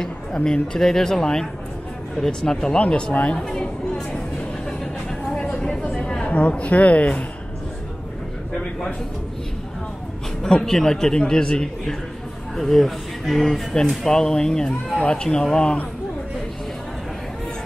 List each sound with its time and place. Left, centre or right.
0.0 s speech: centre
2.8 s speech: left
3.3 s a woman's voice: centre
5.3 s a sound: centre
10.4 s speech: centre
12.5 s speech: centre